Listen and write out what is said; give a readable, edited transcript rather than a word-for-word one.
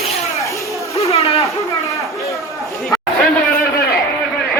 சென்று.